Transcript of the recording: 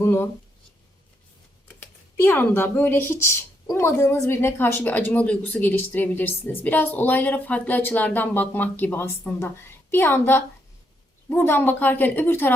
Bunu bir anda böyle hiç ummadığınız birine karşı bir acıma duygusu geliştirebilirsiniz. Biraz olaylara farklı açılardan bakmak gibi aslında. Bir anda buradan bakarken öbür taraftan.